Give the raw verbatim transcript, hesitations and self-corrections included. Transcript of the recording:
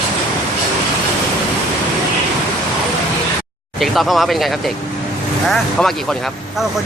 เจกตอนเข้ามาเป็นไงครับเจก ฮะ เข้ามากี่คนครับ เข้ามาคน